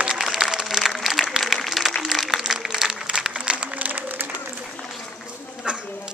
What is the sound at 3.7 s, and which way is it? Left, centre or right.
Applause, right.